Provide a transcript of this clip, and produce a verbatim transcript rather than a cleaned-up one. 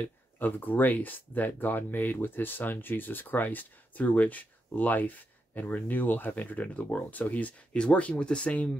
Of grace that God made with his Son, Jesus Christ, through which life and renewal have entered into the world. So he's he's working with the same